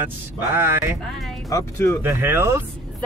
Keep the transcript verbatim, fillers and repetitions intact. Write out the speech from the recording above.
Bye. Bye. Up to the hills.